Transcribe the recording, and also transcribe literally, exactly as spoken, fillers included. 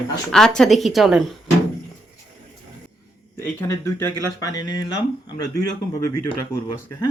আচ্ছা দেখি চলেন। তো এইখানে দুইটা গ্লাস পানি নিয়ে নিলাম, আমরা দুই রকম ভাবে ভিডিওটা করবো আজকে। হ্যাঁ।